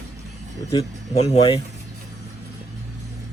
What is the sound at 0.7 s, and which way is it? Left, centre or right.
Speech, centre.